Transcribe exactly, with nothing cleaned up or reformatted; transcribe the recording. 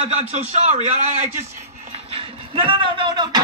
I'm so sorry. I, I just... No, no, no, no, no.